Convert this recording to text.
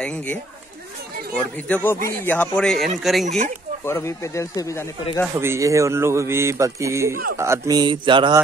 आएंगे और वीडियो को भी यहाँ पर एंड करेंगे। और अभी पैदल से भी जाने पड़ेगा। अभी ये है उन लोग भी बाकी आदमी जा रहा।